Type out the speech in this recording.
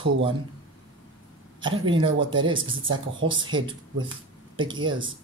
Cool one. I don't really know what that is because it's like a horse head with big ears.